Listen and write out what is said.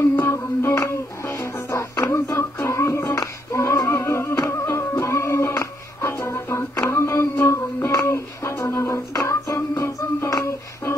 Over me. I start feeling so crazy, babe. Lately, I feel the funk coming over me. I don't know what's gotten into me.